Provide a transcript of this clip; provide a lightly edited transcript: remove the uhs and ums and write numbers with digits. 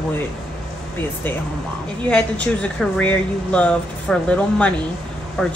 Would be a stay-at-home mom. If you had to choose a career you loved for little money or